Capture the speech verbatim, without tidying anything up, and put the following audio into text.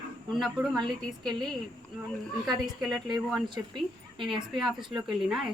ఉన్నప్పుడు మళ్ళీ తీసుకెళ్ళి, ఇంకా తీసుకెళ్ళట్లేవు అని చెప్పి నేను ఎస్పీ ఆఫీస్లోకి వెళ్ళిన.